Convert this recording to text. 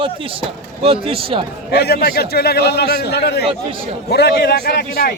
2500, 2500। এই যে পাইকার চলে গেল লটারি, লটারি। 2500। ঘোড়া কি রাখারাখি নাই।